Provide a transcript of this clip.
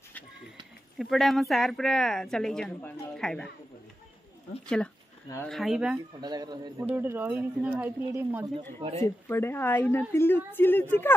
ଏପଟେ ଆମ ସାର୍ ପୁରା ଚଲେଇଛନ୍ତି ଖାଇବା। ଚାଲ ଖାଇବା। ଗୋଟେ ଗୋଟେ ରହିକି ସିନା ଖାଇଥିଲେ ଟିକେ ମଜା। ସେପଟେ ଆଇନତି ଲୁଚି ଲୁଚି।